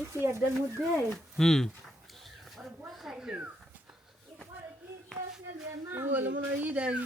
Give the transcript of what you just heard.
চেয়ারটার মধ্যে। হুম। ও মনে হয়।